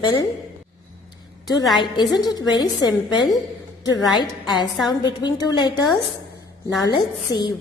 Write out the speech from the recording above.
To write, isn't it very simple to write A sound between two letters? Now let's see.